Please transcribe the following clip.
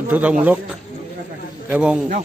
বাধ্যতামূলক এবং।